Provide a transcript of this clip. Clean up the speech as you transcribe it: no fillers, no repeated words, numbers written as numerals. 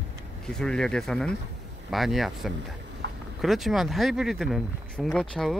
기술력에서는 많이 앞섭니다. 그렇지만 하이브리드는 중고차의